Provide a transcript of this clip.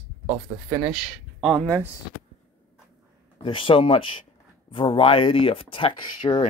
Of the finish on this. There's so much variety of texture.